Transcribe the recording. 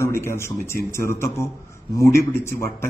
പിടിക്കാൻ ശ്രമിച്ചും ചെറുത്തപ്പോ മുടി പിടിച്ച് വട്ടം.